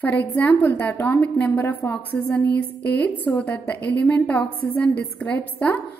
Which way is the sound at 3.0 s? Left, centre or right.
Centre.